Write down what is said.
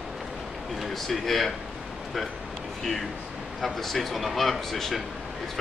You see here that if you have the seat on a higher position, it's